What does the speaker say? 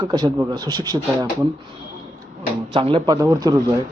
कशात बघा, सुशिक्षित आहे आपण, चांगल्या पदावरती रुजू आहे.